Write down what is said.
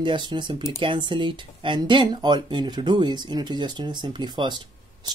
Just simply cancel it, and then all you need to do is you need to just simply first